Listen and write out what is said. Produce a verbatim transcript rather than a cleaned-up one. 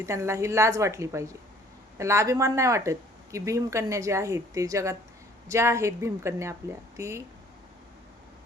त्यांना ही लाज वाटली पाहिजे. त्यांना अभिमान नाही वाटत की भीमकन्या जे आहेत ते जगात ज्या आहेत भीमकन्या आपल्या ती.